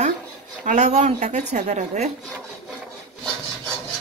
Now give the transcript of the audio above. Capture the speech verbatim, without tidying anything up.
அளவாக ಉಂಟಾಕ ಚೆದರದು.